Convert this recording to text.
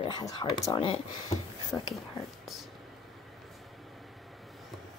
It has hearts on it. Fucking hearts.